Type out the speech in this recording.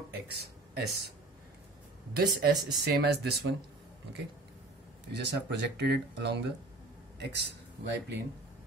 X, S. This S is same as this one, okay? You just have projected it along the XY plane.